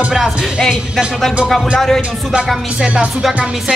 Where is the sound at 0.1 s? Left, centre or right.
Centre.